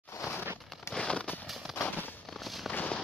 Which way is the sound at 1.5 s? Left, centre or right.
Centre.